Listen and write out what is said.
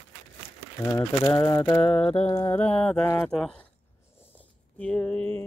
Da, da, da, da, da, da, da.